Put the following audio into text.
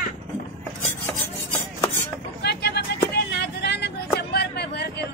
फुकटच्या बघा ना, 100 रुपये भर करून.